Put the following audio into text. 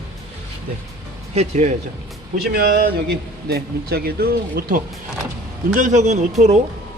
네, 해드려야죠. 보시면 여기 네, 문짝에도 오토, 운전석은 오토로.